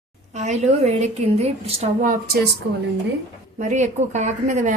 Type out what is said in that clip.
Oil వేడెక్కింది. ఇప్పుడు stove off చేసుకోవాలండి. మరి ఎక్కువ కాక మీద.